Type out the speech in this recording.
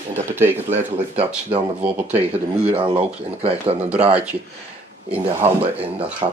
En dat betekent letterlijk dat ze dan bijvoorbeeld tegen de muur aanloopt en krijgt dan een draadje in de handen en dat gaat.